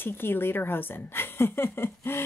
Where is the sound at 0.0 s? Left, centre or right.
Left.